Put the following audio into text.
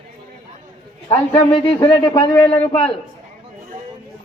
కల్సం విజీశ్వరెడ్డి 10,000 రూపాయలు.